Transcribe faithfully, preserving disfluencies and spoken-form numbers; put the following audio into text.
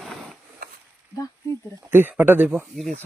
దా, తీద్దురా. తీ పట్ట దీపో. ఇది.